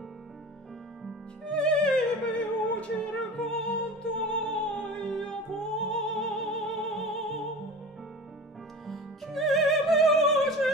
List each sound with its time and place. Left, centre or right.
1.4 s music: left
3.3 s music: centre
8.8 s music: centre